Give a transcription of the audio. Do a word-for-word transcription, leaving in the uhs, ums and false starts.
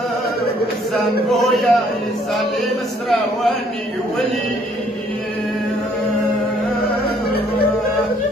زنګویا ظالم سره ونیولي.